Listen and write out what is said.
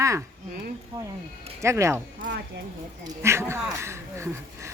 พ่อยัง จักแล้ว ห่อแกงเห็ดนั่นเด้